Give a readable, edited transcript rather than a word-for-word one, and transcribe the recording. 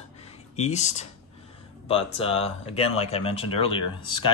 East. But again, like I mentioned earlier, sky